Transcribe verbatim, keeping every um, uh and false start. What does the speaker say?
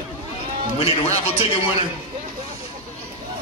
We need a raffle ticket winner.